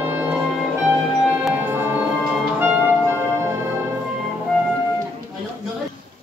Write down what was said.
(no speech)